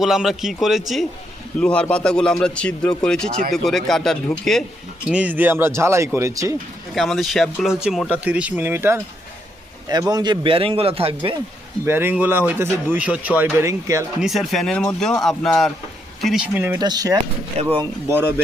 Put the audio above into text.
আমরা কি করেছি, লোহার পাতাগুলো আমরা ছিদ্র করেছি, ছিদ্র করে কাটা ঢুকে নিচ দিয়ে আমরা ঝালাই করেছি। আমাদের শেপগুলো হচ্ছে মোটা 30 মিলিমিটার এবং যে ব্যারিংগুলো থাকবে, ব্যারিংগুলো হইতেছে 206 ব্যারিং। নিচের ফ্যানের মধ্যেও আপনার 30 মিলিমিটার শেপ এবং বড়।